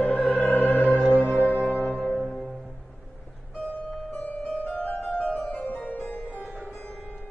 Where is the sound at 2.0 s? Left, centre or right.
Centre.